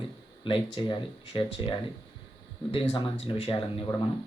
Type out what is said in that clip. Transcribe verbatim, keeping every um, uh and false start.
Like చేయాలి, share చేయాలి. దీనికి సంబంధించిన విషయాలన్నీ కూడా మనం.